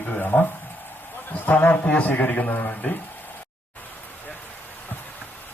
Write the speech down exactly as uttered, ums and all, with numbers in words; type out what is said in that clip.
ാണ് സ്ഥാനാർത്ഥിയെ സ്വീകരിക്കുന്നതിന് വേണ്ടി.